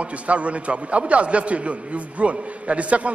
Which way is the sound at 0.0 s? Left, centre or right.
Right.